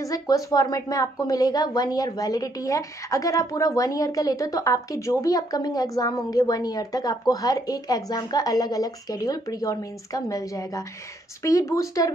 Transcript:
Quiz format में आपको मिलेगा, 1 ईयर वैलिडिटी है। अगर आप पूरा 1 ईयर का लेते हो तो आपके जो भी अपकमिंग एग्जाम होंगे 1 ईयर तक आपको हर एक एग्जाम का अलग अलग स्केड्यूल प्री और मेंस का मिल जाएगा। Speed booster.